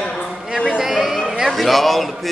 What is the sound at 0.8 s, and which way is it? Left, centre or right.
A man's voice, centre.